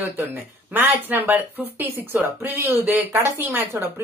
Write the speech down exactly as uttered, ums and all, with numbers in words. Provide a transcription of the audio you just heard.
இருபத்தி ஒன்னு match number fifty சிக்ஸோட preview இது. கடைசி மேட்சோட.